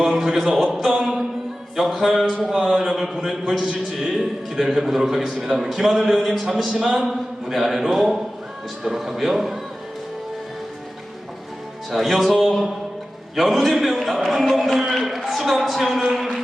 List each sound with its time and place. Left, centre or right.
0.0 s music: centre
0.4 s a man's voice: centre
0.7 s a sound: centre
0.9 s music: centre
2.6 s a man's voice: centre
6.7 s speech: centre
7.0 s a man's voice: centre
11.9 s a man's voice: centre